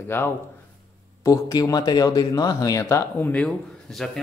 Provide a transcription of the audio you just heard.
Legal, porque o material dele não arranha, tá? O meu já tem.